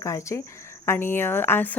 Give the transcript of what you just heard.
सकाळचे. आणि आज.